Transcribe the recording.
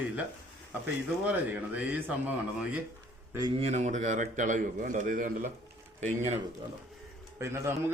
ഇല്ല. അപ്പൊ ഇതുപോലെ ചെയ്യണം. ഈ സംഭവം കണ്ടോ, നോക്കി, ഇങ്ങനെ അങ്ങോട്ട് കറക്റ്റ് അളവി വെക്കുക കണ്ടോ. അത് ഇത് കണ്ടല്ലോ, ഇങ്ങനെ വെക്കുക കണ്ടോ. അപ്പൊ എന്നിട്ട് നമുക്ക്.